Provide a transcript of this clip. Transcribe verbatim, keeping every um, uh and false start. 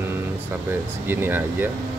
Sampai segini aja.